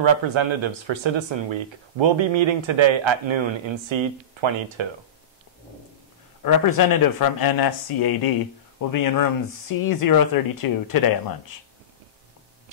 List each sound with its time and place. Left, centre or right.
0.0 s speech: right
6.4 s speech: left